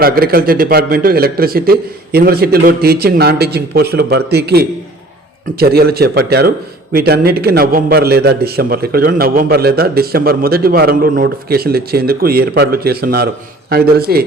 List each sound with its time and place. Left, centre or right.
0.0 s a man's voice: right